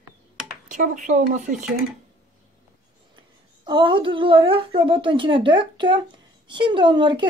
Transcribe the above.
Çabuk soğuması için. Ahududuları robotun içine döktüm. Şimdi onları